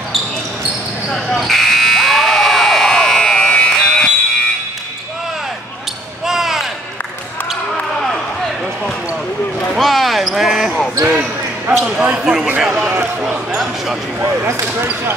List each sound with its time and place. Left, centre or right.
1.1 s buzzer: centre
6.2 s basketball bounce: centre
9.8 s basketball bounce: centre
11.1 s basketball bounce: right
12.6 s a sound: centre
14.4 s basketball bounce: right